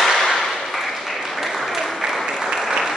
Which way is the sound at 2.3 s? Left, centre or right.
Centre.